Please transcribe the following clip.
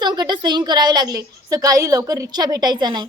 संकट सहन करावे लागले. सकाळी लवकर रिक्षा भेटायचा नाही.